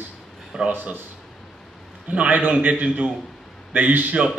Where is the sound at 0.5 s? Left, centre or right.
Centre.